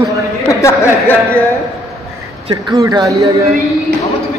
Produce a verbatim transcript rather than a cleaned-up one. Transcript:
चक्कू उठा लिया गया।